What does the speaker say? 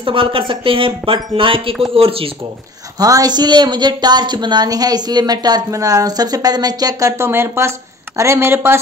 इस्तेमाल कर सकते हैं, बट ना कि कोई और चीज़ को। हाँ, इसीलिए मुझे टॉर्च बनानी है, इसलिए मैं टॉर्च बना रहा हूँ। सबसे पहले मैं चेक करता हूँ मेरे पास, अरे मेरे पास।